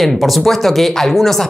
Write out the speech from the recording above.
Por supuesto que algunos